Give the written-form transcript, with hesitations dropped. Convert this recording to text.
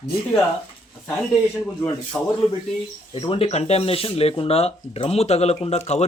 నీట్గా శానిటైజేషన్ గురించి చూడండి, కవర్లు పెట్టి ఎటువంటి కంటామినేషన్ లేకుండా, డ్రమ్ము తగలకుండా కవర్.